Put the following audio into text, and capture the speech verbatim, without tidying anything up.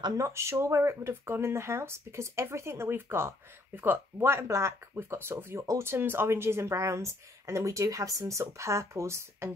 I'm not sure where it would have gone in the house because everything that we've got, we've got white and black, we've got sort of your autumns, oranges and browns, and then we do have some sort of purples and